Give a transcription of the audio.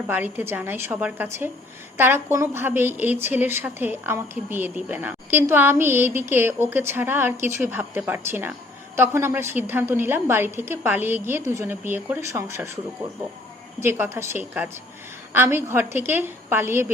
বাড়িতে জানাই সবার কাছে, তারা কোনোভাবেই এই ছেলের সাথে আমাকে বিয়ে দিবে না। কিন্তু আমি এইদিকে ওকে ছাড়া আর কিছুই ভাবতে পারছি না। তখন আমরা সিদ্ধান্ত নিলাম বাড়ি থেকে পালিয়ে গিয়ে দুজনে বিয়ে করে সংসার শুরু করব। যে কথা সেই কাজ। আমি ঘর থেকে পালিয়ে।